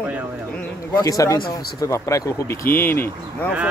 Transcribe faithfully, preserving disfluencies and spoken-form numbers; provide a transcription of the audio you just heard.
Não, não gosto Fiquei sabendo que você foi pra praia e colocou biquíni. Não, foi.